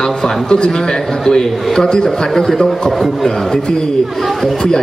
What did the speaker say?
ตามฝันก็คือมีแบรนด์ของตัวเอง ก็ที่สำคัญก็คือต้องขอบคุณพี่ๆทั้งผู้ใหญ่